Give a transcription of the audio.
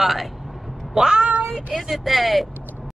Why is it that